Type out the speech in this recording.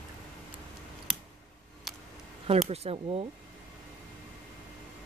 100% wool.